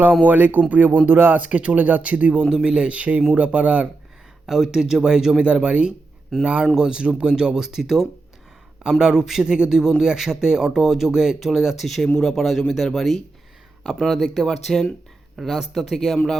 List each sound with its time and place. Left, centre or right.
0.3 s speech: right
1.4 s speech: right
2.4 s speech: centre
4.4 s speech: centre
15.4 s speech: centre